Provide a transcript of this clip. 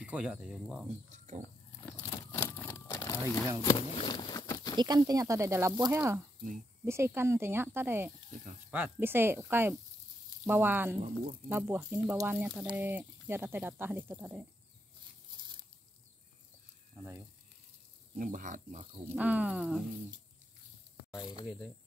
Iko ya tadi dua. Kau. Hari yang udah ni. Ikan tanya tadi ada labuh ya. Bisa ikan tanya tadi. Cepat. Bisa ukai bawan. Labuh. Labuh ini bawannya tadi ya datai datah di situ tadi. Ada yo. Ini bahat mah. Ah. Baik lagi tu.